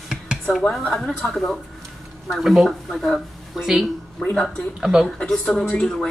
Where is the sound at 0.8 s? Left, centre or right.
Centre.